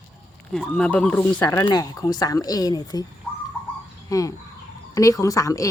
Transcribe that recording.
มาบำรุงสาระแหน่ของ 3A หน่อยสิ อันนี้ของ 3A